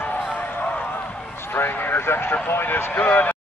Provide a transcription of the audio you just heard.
Stranghaner's extra point is good.